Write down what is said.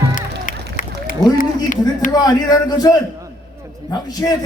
5.16이 쿠데타가 아니라는 것은 당시에.